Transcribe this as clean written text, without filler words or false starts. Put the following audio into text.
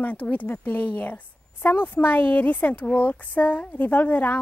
With the players. Some of my recent works revolve around.